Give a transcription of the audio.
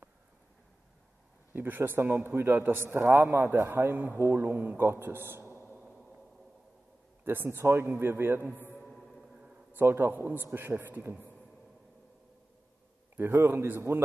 Liebe Schwestern und Brüder, das Drama der Heimholung Gottes, dessen Zeugen wir werden, sollte auch uns beschäftigen. Wir hören diese